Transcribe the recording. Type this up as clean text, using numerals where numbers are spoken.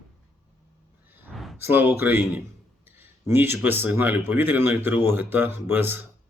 Слава Україні! Ніч без сигналів повітряної тривоги та без